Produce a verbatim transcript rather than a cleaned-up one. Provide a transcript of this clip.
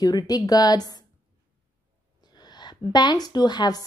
Security guards. Banks do have.